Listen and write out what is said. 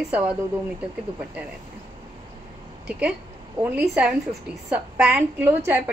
2.25-2 metre के दुपट्टे रहते हैं, ठीक है। ओनली 750। सब पैंट लो चाहे।